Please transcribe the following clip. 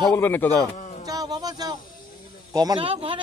বলবেন না, যাও। যাও বাবা যাও। কমান। যাও ঘরে।